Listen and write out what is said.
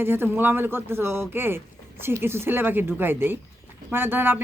যেহেতু মোলামুলি করতেছে ওকে, সে কিছু ছেলে পাখি ঢুকাই দেই। মানে ধরেন আপনি।